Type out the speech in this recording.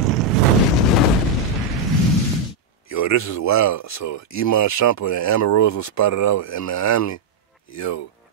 Yo, this is wild. So, Iman Shumpert and Amber Rose were spotted out in Miami. Yo.